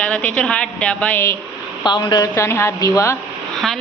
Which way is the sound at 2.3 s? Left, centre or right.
Left.